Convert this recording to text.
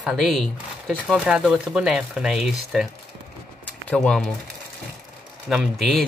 Falei que eu tinha comprado outro boneco, né, extra, que eu amo. O nome dele.